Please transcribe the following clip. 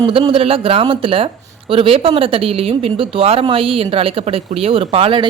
முதன் முதலாக கிராமத்தில் ஒரு வேப்பமரத்தடியிலையும் பின்பு துவாரமாயி என்று அழைக்கப்படக்கூடிய ஒரு பாலடை.